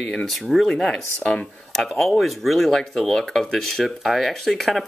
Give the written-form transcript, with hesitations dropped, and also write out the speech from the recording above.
And it's really nice. I've always really liked the look of this ship. I actually kind of